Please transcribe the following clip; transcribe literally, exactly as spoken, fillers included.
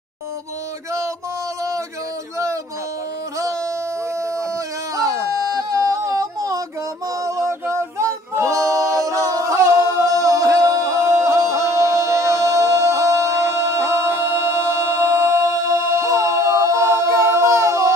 Moga maloga Zemana. Moga maloga Zemana.